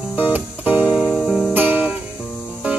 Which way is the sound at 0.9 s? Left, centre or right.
Centre.